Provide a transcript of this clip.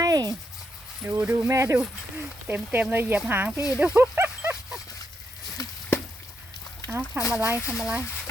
ดูดูแม่ดู เต็มเต็มเลยเหยียบหางพี่ดู เอาทำอะไรทำอะไร